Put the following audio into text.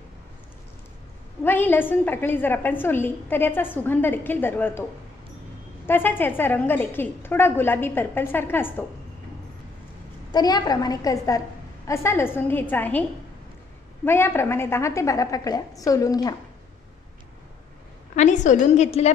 व ही लसूण पाकळी जर आपण सोलली तर याचा सुगंध देखील दरवळतो, तसाच याचा रंग देखील थोडा गुलाबी पर्पल सारखा असतो. तर याप्रमाणे कसदार असा लसूण घ्यायचा आहे व याप्रमाणे 10 ते 12 पाकळ्या सोलून घ्या आणि सोलून घेतलेल्या.